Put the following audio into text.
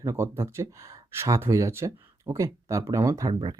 এখানে কত থাকছে? 7 হয়ে যাচ্ছে। ওকে, তারপরে আমার থার্ড ব্র্যাকেট।